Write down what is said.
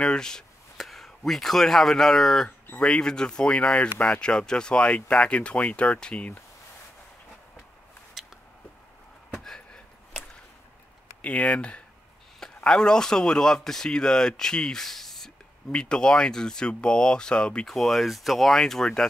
We could have another Ravens and 49ers matchup, just like back in 2013. And I would also love to see the Chiefs meet the Lions in the Super Bowl also, because the Lions were